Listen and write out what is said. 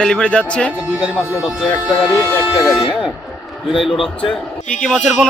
Delivery যাচ্ছে। দুই গাড়ি মাছ লোড হচ্ছে, একটা গাড়ি একটা গাড়ি, হ্যাঁ দুই গাড়ি লোড হচ্ছে। কি কি মাছের পোনা?